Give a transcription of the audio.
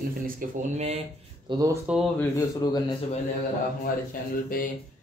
Infinix के phone में। तो दोस्तों, वीडियो शुरू करने से पहले अगर आप हमारे चैनल पे